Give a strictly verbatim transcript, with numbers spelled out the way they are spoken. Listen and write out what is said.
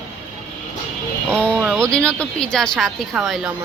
ও ওদিনও তো পিৎজা সাথী খাওয়াইলো।